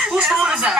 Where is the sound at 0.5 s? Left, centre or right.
Centre.